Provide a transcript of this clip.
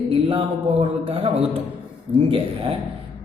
இல்லாமல் போகிறதுக்காக வகுத்தோம். இங்கே.